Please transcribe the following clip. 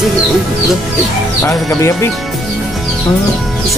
Ah, sa gabi-gabi.